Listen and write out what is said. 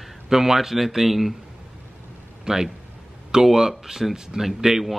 Been watching that thing like go up since like day one.